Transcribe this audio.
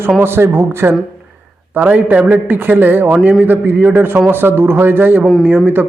সমস্যায় ভুগছেন, তারা এই ট্যাবলেটটি খেলে অনিয়মিত পিরিয়ডের সমস্যা দূর হয়ে যায় এবং নিয়মিত।